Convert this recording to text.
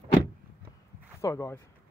Sorry guys.